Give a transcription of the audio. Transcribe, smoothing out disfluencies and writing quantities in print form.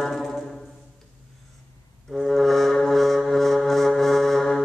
(no speech)